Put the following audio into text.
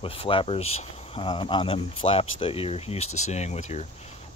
with flappers on them, flaps that you're used to seeing with your